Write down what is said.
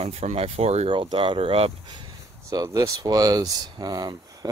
From my 4-year-old daughter up. So this was